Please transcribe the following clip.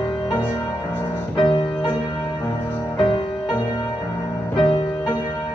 (no speech)